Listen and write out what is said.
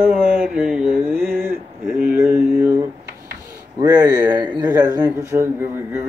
Waayahay, intaasaan kusoo gabagabay.